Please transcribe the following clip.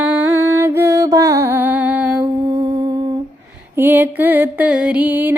नाग भाऊ, एक तरी.